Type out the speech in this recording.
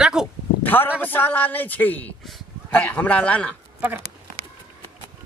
राखू। धर्मशाला नहीं छै है, हमरा लाना। पकड़।